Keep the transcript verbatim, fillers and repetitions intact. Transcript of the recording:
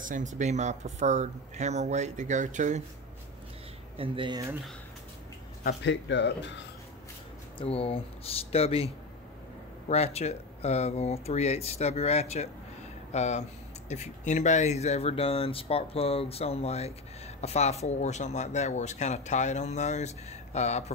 Seems to be my preferred hammer weight to go to. And then I picked up the little stubby ratchet, uh, the little three eighths stubby ratchet. Uh, if anybody's ever done spark plugs on like a five four or something like that where it's kinda tight on those, uh, I